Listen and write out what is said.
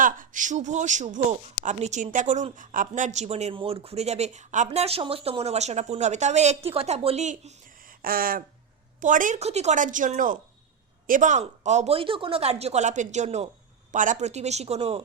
শুভ শুভ। আপনি চিন্তা করুন, আপনার জীবনের মোড় ঘুরে যাবে, আপনার সমস্ত মনোবাসনা পূর্ণ হবে। তবে একটি কথা বলি, পরের ক্ষতি করার জন্য এবং অবৈধ কোনো কার্যকলাপের জন্য পাড়া প্রতিবেশী কোনো।